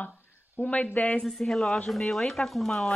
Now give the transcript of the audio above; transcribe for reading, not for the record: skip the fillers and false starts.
1h10 nesse relógio meu aí, tá com uma hora.